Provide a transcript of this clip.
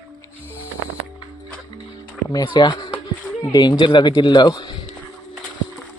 आम्ही अशा डेंजर जागेत आलो.